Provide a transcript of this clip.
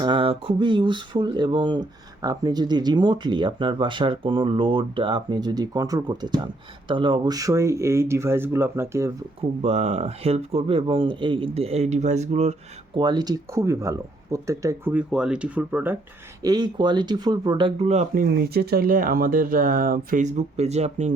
খুবই ইউজফুল এবং আপনি যদি রিমোটলি আপনার বাসার কোনো লোড আপনি যদি কন্ট্রোল করতে চান, তাহলে অবশ্যই এই ডিভাইসগুলো আপনাকে খুব হেল্প করবে এবং এই এই ডিভাইসগুলোর কোয়ালিটি খুবই ভালো, প্রত্যেকটাই খুবই কোয়ালিটিফুল প্রোডাক্ট। এই কোয়ালিটিফুল প্রোডাক্টগুলো আপনি নিতে চাইলে আমাদের ফেসবুক পেজে আপনি।